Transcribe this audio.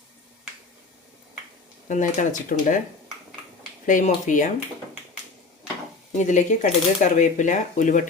നന്നായി തിളച്ചിട്ടുണ്ട്. Flame off ചെയ്യാം. ഇനി ഇതിലേക്ക് കടുക്, കറിവേപ്പില, ഉലുവ.